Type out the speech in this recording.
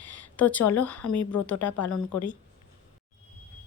তো চলো আমি ব্রতটা পালন করি।